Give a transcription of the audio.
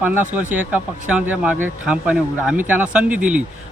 50 वर्ष एका पक्षामध्ये मागे ठामपणे उभे. आम्ही त्यांना संधी दिली.